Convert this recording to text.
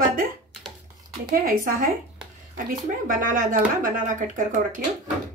बाद देखिए ऐसा है। अब इसमें बनाना डालना, बनाना कट कर रख लियो।